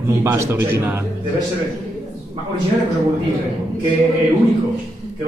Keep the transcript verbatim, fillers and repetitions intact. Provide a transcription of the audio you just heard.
Non basta originale. Deve essere. Ma originale cosa vuol dire? Che è unico, che